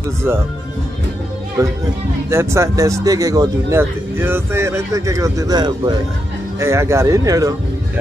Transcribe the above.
Is up. But that stick ain't gonna do nothing. You know what I'm saying? That stick ain't gonna do nothing. But hey, I got in there though.